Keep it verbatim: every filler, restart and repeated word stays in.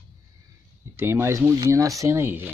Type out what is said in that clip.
E tem mais mudinha nascendo aí, gente.